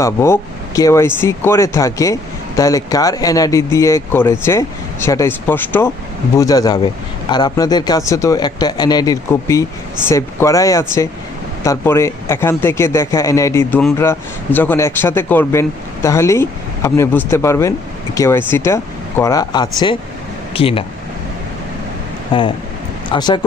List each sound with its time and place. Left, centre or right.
0.0 s speech: centre
22.3 s speech: left